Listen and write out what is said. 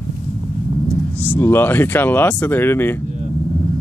He kind of lost it there, didn't he? Yeah.